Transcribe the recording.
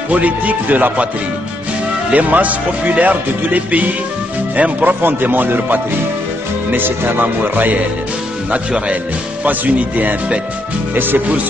Politique de la patrie. Les masses populaires de tous les pays aiment profondément leur patrie. Mais c'est un amour réel, naturel, pas une idée, un fait. Et c'est pour